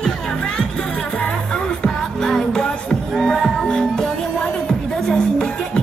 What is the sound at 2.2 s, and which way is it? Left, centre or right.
Music, centre.